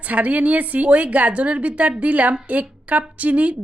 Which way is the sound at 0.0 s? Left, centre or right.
Right.